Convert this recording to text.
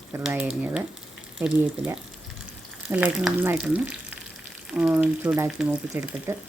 ചെറുതായി അരിഞ്ഞത്, കരിവേപ്പില നല്ലതായിട്ട് നന്നായിട്ടൊന്ന് ചൂടാക്കി മൂപ്പിച്ചെടുത്തിട്ട്.